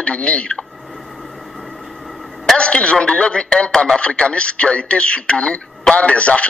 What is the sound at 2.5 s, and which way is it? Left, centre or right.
A man's voice, left.